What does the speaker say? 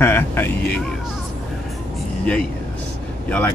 Yes. Yes. Y'all like